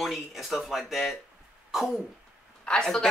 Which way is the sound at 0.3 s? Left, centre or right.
Centre.